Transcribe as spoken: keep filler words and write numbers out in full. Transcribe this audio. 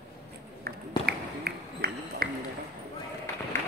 Kiểu giống ông như đây đó.